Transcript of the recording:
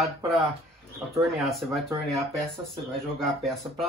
Para tornear, você vai tornear a peça, você vai jogar a peça para